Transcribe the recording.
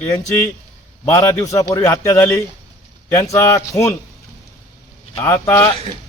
यांची 12 दिवसापूर्वी हत्या झाली. त्यांचा खून आता.